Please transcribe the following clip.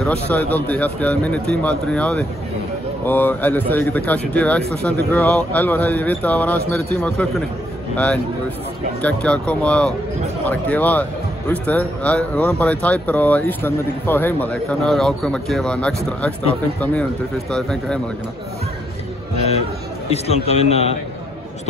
Rössaði dálítið, ég hélt ég hefði minni tíma heldur en ég hafði. Og eflaust hefði ég getað kannski gefið ekstra sendingu á Elvar hefði ég vitað að það var aðeins meiri tíma á klukkunni. En, þú veist, geggjað að koma og bara gefa, þú veist, við vorum bara í tæpir og Ísland myndi ekki fá heimaleik, þannig að við ákváðum að gefa þeim ekstra 15 mínútur fyrst að þeir fengu heimaleikina. Ísland að vinna.